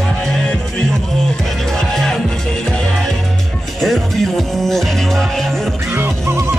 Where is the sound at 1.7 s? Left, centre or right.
Centre.